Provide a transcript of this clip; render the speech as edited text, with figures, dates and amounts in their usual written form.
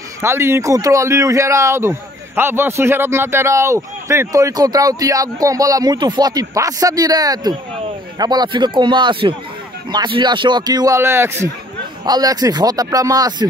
Ali encontrou ali o Geraldo. Avança o Geraldo lateral. Tentou encontrar o Thiago com a bola muito forte. Passa direto. A bola fica com o Márcio. Márcio já achou aqui o Alex. Alex volta para Márcio.